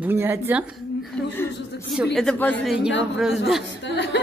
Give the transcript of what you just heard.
Бунятян? Все, это последний вопрос, да?